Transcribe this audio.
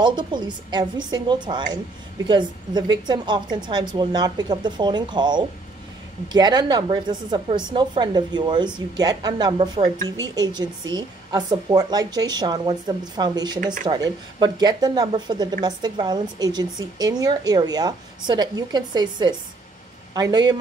The police every single time, because the victim oftentimes will not pick up the phone and call. Get a number. If this is a personal friend of yours, you get a number for a DV agency, a support like Jayshawn once the foundation is started, but get the number for the domestic violence agency in your area so that you can say, sis, I know